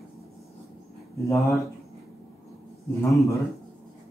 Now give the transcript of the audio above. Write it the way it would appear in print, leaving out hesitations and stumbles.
Large number.